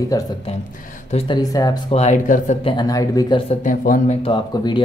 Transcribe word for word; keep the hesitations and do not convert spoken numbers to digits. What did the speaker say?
कर सकते हैं। तो इस तरीके से ऐप्स को हाइड कर सकते हैं, अनहाइड भी कर सकते हैं फ़ोन में। तो आपको वीडियो।